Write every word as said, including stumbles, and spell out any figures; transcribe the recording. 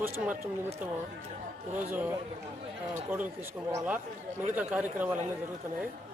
Post mortem నిమిత్తం ఈరోజు కోడూరు తీసుకుని పోవాలా. మిగతా కార్యక్రమాలన్నీ జరుగుతున్నాయి.